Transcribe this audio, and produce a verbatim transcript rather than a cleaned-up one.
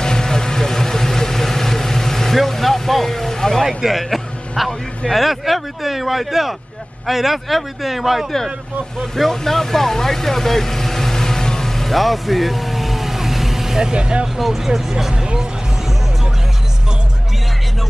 Built, not bought. I like that. Oh, you hey, that's everything right there. Hey, that's everything right there. Built, not bought, right there, baby. Y'all see it. That's an F O fifty.